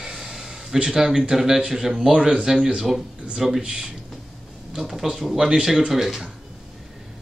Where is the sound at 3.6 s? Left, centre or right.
Centre.